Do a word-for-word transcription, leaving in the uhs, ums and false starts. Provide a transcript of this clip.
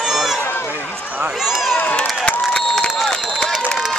Oh, man, he's tired.